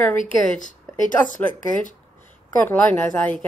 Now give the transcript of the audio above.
Very good. It does look good. God alone knows how you're